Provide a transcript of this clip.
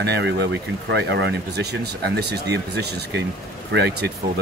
An area where we can create our own impositions, and this is the imposition scheme created for the